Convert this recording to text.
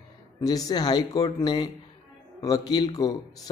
जिससे high court ने वकील को।